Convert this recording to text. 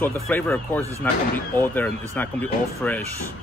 So the flavor, of course, is not going to be all there, and it's not going to be all fresh.